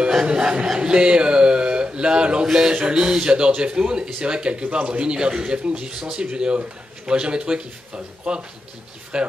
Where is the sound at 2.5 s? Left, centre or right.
Centre.